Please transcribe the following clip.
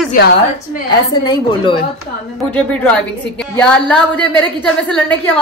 यार ऐसे नहीं बोलो, मुझे भी ड्राइविंग सीखनी। या अल्लाह, मुझे मेरे किचन में से लड़ने की।